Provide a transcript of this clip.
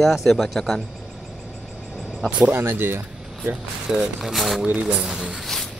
Ya, saya bacakan Al-Quran aja ya. Ya, saya mau wiridan hari ini.